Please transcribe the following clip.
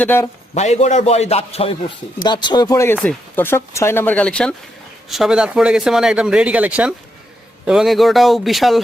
এটার? ভাই, এগোটার বয়স দাঁত সবে পড়ছে। দাঁত সবে পড়ে গেছে। দর্শক, 6 নম্বর কালেকশন, সবে দাঁত পড়ে গেছে, মানে একদম রেডি কালেকশন। এবং এই গরুটাও বিশাল।